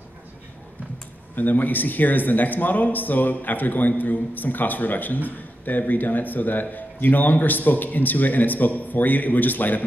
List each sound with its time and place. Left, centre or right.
1.3 s speech: left